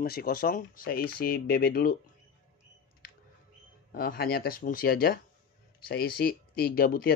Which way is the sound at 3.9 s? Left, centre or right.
Left.